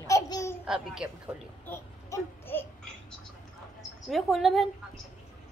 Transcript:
अभी क्या खोलियो, ये खोलना बहन।